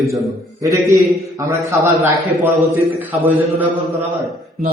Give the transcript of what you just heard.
জন্য। এটা কি আমরা খাবার রাখে পরবর্তীতে খাবারের জন্য ব্যবহার করা হয়? না।